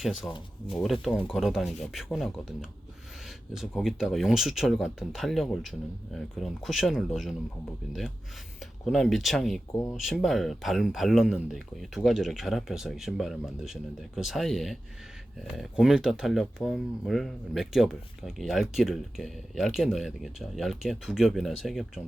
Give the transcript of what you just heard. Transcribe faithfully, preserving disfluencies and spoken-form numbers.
해서 오랫동안 걸어 다니기가 피곤하거든요. 그래서 거기다가 용수철 같은 탄력을 주는 그런 쿠션을 넣어주는 방법인데요. 구난 밑창이 있고 신발 발, 발 넣는 데 있고, 이 두 가지를 결합해서 신발을 만드시는데, 그 사이에 고밀도 탄력폼을 몇 겹을, 그러니까 얇기를 이렇게 얇게 넣어야 되겠죠. 얇게 두 겹이나 세 겹 정도.